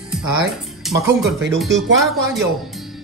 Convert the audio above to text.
Đấy, mà không cần phải đầu tư quá quá nhiều.